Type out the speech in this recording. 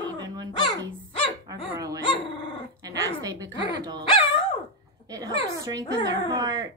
Even when puppies are growing and as they become adults. It helps strengthen their heart.